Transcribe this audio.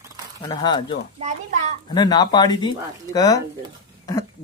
અને હા, જો. દાદી બા. અને ના પાડી હતી કે.